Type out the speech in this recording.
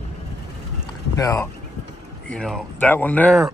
Now, you know, that one there